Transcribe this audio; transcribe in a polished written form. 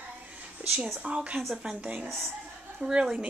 But she has all kinds of fun things. Really neat.